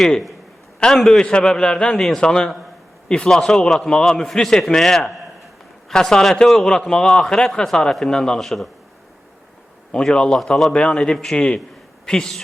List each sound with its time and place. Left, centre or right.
0.8 s a man's voice: centre
9.9 s a man's voice: centre